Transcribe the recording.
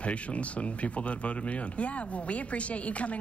Patients and people that voted me in. Yeah, well, we appreciate you coming.